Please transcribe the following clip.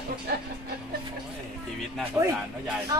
โอ้ยชีวิตน่าสงสารเนาะยาย